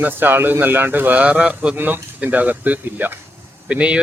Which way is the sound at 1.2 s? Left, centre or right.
Right.